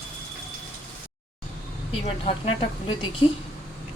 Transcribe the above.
এবার ঢাকনাটা খুলে দেখি।